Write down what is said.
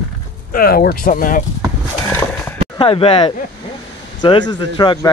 Work something out. I bet. So this is the truck back.